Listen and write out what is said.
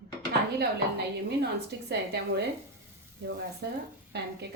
काही लावलेलं नाही आहे मी, नॉनस्टिकचं आहे त्यामुळे. हे बघा, असं पॅनकेक.